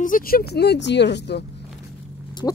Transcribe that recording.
Ну зачем ты Надежду? Вот.